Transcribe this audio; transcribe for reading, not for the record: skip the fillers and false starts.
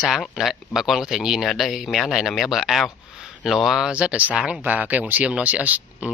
Sáng đấy, bà con có thể nhìn ở đây, mé này là mé bờ ao, nó rất là sáng và cây hồng xiêm nó sẽ.